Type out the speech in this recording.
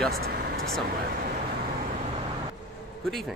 Just to somewhere. Good evening.